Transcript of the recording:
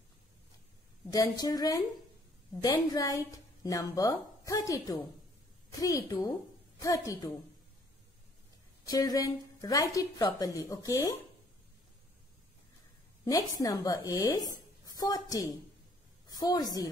Done children? Then write number 32. 3 2 32. Children, write it properly, okay? Next number is 40. 40.